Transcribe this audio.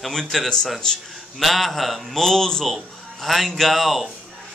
É muito interessante. Narra, Mosel, Rheingau.